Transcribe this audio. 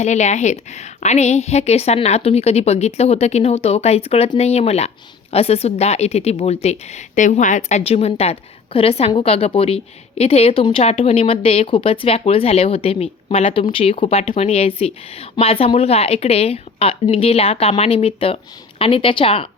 झालेले आहेत आणि ह्या केसांना तुम्ही कधी बघितलं होतं की नव्हतं काहीच कळत नाही आहे मला, असं सुद्धा इथे ती बोलते. तेव्हाच आजी म्हणतात, खरं सांगू का गं पोरी, इथे तुमच्या आठवणीमध्ये खूपच व्याकुळ झाले होते मी. मला तुमची खूप आठवण यायची. माझा मुलगा इकडे गेला कामानिमित्त आणि त्याच्या